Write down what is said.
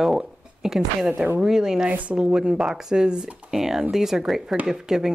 You can see that they're really nice little wooden boxes, and these are great for gift giving.